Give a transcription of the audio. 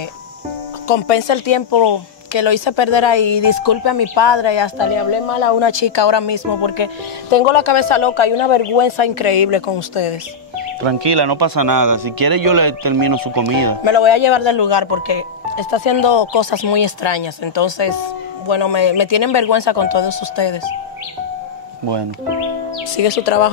Compensa el tiempo que lo hice perder ahí. Disculpe a mi padre y hasta le hablé mal a una chica ahora mismo porque tengo la cabeza loca y una vergüenza increíble con ustedes. Tranquila, no pasa nada. Si quiere yo le termino su comida. Me lo voy a llevar del lugar porque está haciendo cosas muy extrañas. Entonces, bueno, me tienen vergüenza con todos ustedes. Bueno. Sigue su trabajo.